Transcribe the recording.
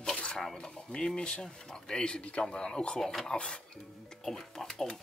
Wat gaan we dan nog meer missen? Nou, deze die kan er dan ook gewoon vanaf om